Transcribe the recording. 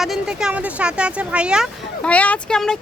দিন থেকে আমাদের সাথে আছে ভাইয়া। ভাইয়া, আজকে আমরা